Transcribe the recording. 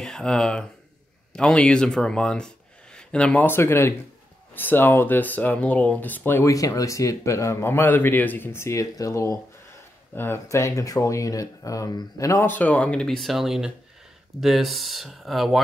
I only use them for a month. And I'm also going to sell this little display. Well, you can't really see it, but on my other videos you can see it, the little fan control unit. And also I'm going to be selling this